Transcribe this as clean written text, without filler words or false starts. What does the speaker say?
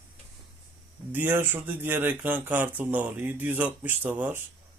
Şurada diğer ekran kartım da var. 760 da var.